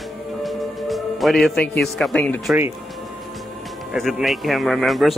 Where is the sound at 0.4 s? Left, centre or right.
Centre.